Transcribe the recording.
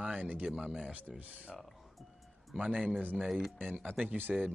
To get my master's. Oh. My name is Nate, and I think you said